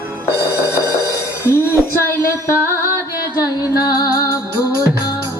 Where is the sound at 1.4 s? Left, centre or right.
Left.